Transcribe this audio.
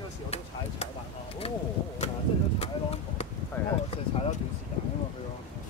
有時我都踩踩板哦，即係都踩 long 不過就踩得短時間，因為佢個。